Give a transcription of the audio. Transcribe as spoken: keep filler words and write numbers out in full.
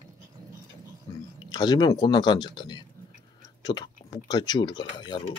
うん。初めもこんな感じだったね。ちょっともう一回チュールからやる。